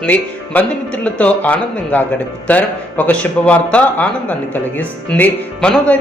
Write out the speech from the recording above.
బంధుమిత్రులతో ఆనందంగా గడుపుతారు. ఒక శుభవార్త ఆనందాన్ని కలిగిస్తుంది. మనోధైర్యం.